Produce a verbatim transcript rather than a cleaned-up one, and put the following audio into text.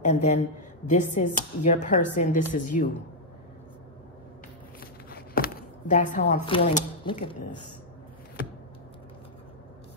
And then this is your person, this is you. That's how I'm feeling. Look at this.